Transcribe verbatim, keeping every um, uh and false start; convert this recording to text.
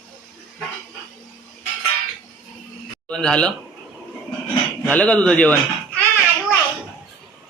जेवण झालं? झालं का तुझं जेवण?